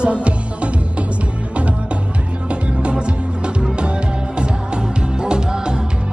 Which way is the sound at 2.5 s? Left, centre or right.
Right.